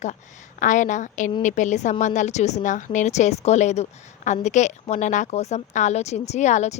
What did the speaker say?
ఆయన ఎన్ని పెళ్లి సంబంధాలు చూసినా నేను చేసుకోలేదు. అందుకే మొన్న నా కోసం ఆలోచించి ఆలోచించి.